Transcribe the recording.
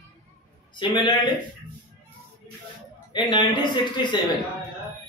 Similarly, in 1967,